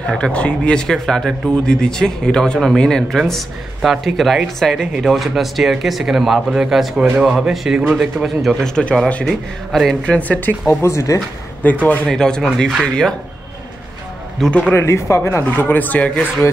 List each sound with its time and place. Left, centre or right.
0.2 s a man's voice: centre
10.0 s speech: centre
10.7 s speech: left
11.8 s speech: centre
14.7 s speech: left
15.4 s speech: left